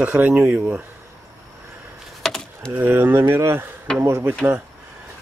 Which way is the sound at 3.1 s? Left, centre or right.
Right.